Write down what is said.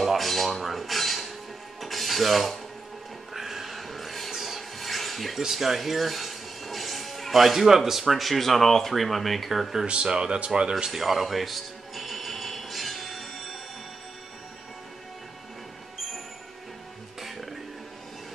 A lot in the long run. So, alright, keep this guy here. Oh, I do have the sprint shoes on all three of my main characters, so that's why there's the auto haste. Okay.